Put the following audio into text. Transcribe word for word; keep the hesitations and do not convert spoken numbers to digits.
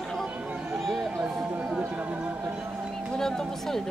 Dobře, ale že to půjde na minutu, tak Nám to museli.